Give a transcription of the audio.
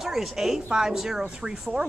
Is A5034.